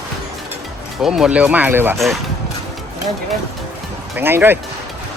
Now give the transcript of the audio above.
โหหมดเร็วมากเลยว่ะเฮ้ย เป็นไงด้วย